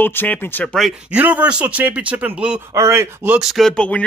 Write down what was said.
Championship, right? Universal Championship in blue, all right, looks good, but when